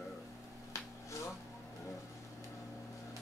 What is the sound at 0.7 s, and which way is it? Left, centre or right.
Finger snapping, left.